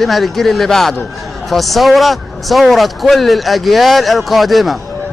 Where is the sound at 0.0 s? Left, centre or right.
Centre.